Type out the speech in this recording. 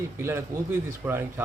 పిల్లలకు ఊపిరి తీసుకోవడానికి.